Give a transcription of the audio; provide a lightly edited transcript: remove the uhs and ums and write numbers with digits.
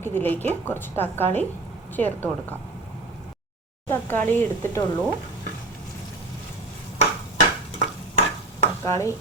ഇതിലേക്ക് കുറച്ച് തക്കാളി ചേർത്ത് കൊടുക്കാം. തക്കാളി എടുത്തിട്ടുള്ളൂ. തക്കാളി.